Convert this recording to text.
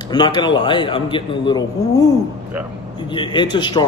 I'm not gonna lie, I'm getting a little woo. Yeah. It's a strong.